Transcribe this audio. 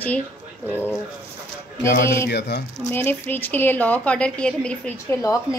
जी। तो क्या ऑर्डर किया था? मैंने फ्रिज के लिए लॉक ऑर्डर किए थे, मेरी फ्रिज के लॉक।